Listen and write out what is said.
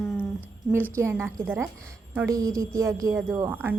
Milky ಹಣ್ಣು ಹಾಕಿದ್ದಾರೆ. ನೋಡಿ, ಈ ರೀತಿಯಾಗಿ ಅದು ಹಣ್ಣು.